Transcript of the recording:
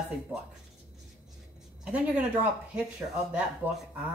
Book. And then you're going to draw a picture of that book.